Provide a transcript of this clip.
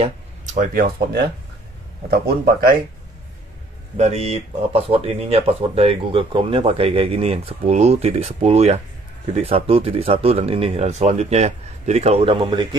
Ya, WiFi hotspotnya, ataupun pakai dari password ininya, password dari Google Chrome-nya pakai kayak gini yang 10.10 ya, .1.1 dan ini dan selanjutnya ya. Jadi kalau udah memiliki.